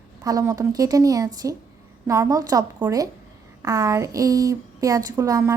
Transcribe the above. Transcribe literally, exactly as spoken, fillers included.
ভালো মতন কেটে নিয়েছি, নর্মাল চপ করে। আর এই পেঁয়াজগুলো আমার।